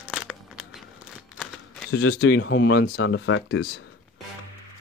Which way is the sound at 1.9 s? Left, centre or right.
Left.